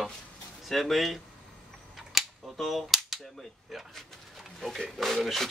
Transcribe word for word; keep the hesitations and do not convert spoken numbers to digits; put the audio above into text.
Semi, auto, semi. Yeah. Okay, now we're gonna shoot.